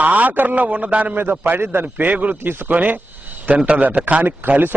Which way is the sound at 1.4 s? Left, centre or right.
Right.